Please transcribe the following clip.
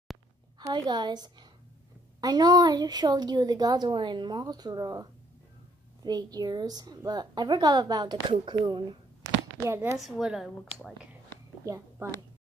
Hi guys, I know I showed you the Godzilla and Mothra figures, but I forgot about the cocoon. Yeah, that's what it looks like. Yeah, bye.